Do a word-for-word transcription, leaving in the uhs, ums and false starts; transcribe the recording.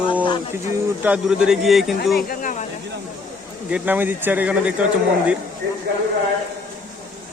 তো কিছুটা দূরে দূরে গিয়ে কিন্তু গেট নামিয়ে দিচ্ছে। আর এখানে দেখতে পাচ্ছ মন্দির।